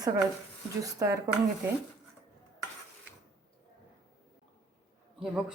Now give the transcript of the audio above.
सगळं ज्यूस तयार करून घेते. हे बघू.